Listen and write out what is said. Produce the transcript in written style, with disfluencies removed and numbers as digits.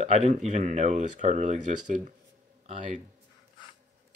I didn't even know this card really existed. I